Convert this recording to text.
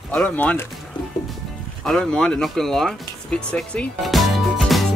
I don't mind it. I don't mind it, not gonna lie. It's a bit sexy.